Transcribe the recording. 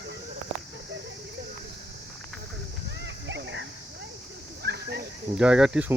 জায়গাটি।